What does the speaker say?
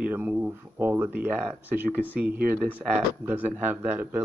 To move all of the apps. As you can see here, this app doesn't have that ability.